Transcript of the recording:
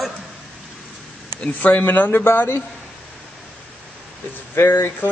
In frame and underbody, it's very clean.